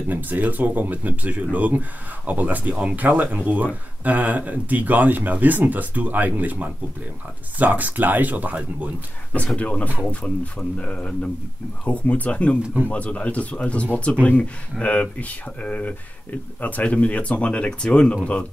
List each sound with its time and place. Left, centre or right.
0.1 s speech: right
9.6 s speech: left